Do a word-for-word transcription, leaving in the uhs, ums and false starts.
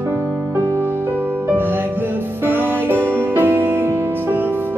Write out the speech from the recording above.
Like the fire needs the